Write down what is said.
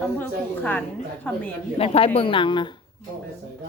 อำเภอขุขันธ์เขมร แม่นไผเบิ่งหนังนะ พ่อก็ใส่ได้